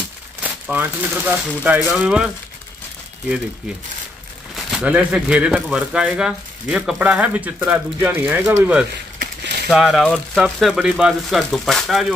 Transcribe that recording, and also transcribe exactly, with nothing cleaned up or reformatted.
पांच मीटर का सूट आएगा व्यूअर्स। ये देखिए गले से घेरे तक वर्क आएगा। ये कपड़ा है विचित्रा, दूजा नहीं आएगा व्यूअर्स सारा। और सबसे बड़ी बात इसका दुपट्टा जो।